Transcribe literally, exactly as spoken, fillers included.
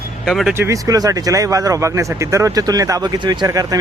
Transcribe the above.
टोमॅटोचे वीस किलोसाठीचे लाईव्ह बाजार बघण्यासाठी दररोजच्या तुलनेत आवकीचा विचार करता.